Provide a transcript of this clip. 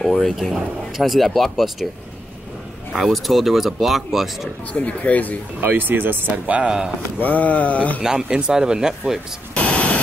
Oregon. I'm trying to see that Blockbuster. I was told there was a Blockbuster. It's gonna be crazy. All you see is us inside. Wow. Wow. Now I'm inside of a Netflix.